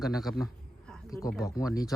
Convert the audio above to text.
กันนะครับเนาะ ค่ะ พี่กบบอกงวดนี้ช